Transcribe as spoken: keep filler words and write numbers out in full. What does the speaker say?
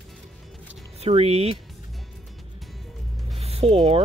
Three, four.